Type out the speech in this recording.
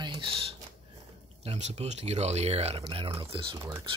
Rice. And I'm supposed to get all the air out of it, and I don't know if this works.